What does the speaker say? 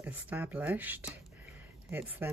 established, it's then